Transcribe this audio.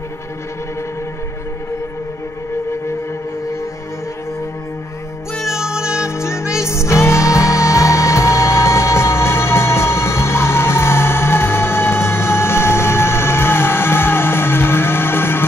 We don't have to be scared.